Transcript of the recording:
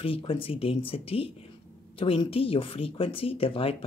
Frequency density, 20, your frequency, divide by